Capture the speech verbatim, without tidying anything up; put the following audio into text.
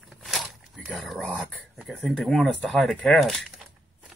We got a rock. I think they want us to hide a cache.